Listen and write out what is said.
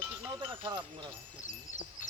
नव्हतं का खराब?